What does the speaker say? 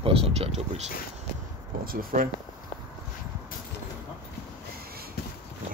Personal checked up recently. Put onto the frame.